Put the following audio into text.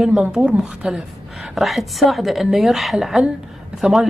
من منظور مختلف، راح تساعده أنه يرحل عن ثمان.